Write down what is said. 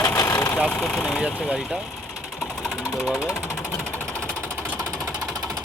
Charge করতে নেমে যাচ্ছে গাড়িটা সুন্দরভাবে।